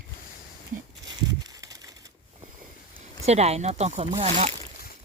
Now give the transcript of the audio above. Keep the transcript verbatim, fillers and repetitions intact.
เสียดายเนาะตอนข่อยเมื่อเนาะ